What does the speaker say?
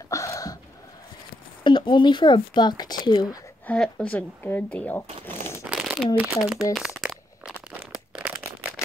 And only for $1 too. That was a good deal. And we have this.